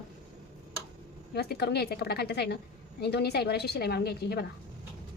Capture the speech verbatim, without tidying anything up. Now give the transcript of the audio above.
व्यवस्थित करून घ्यायचं आहे कपडा खालच्या साईडनं आणि दोन्ही साईडवर अशी शिलाई मारून घ्यायची. हे बघा.